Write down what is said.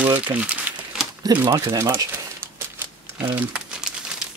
Work, and I didn't like them that much.